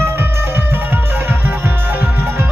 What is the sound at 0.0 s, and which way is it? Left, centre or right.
Music, right.